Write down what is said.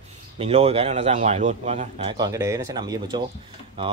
Mình lôi cái nó ra ngoài luôn các bác nhá. Đấy, còn cái đế nó sẽ nằm yên một chỗ. Đó.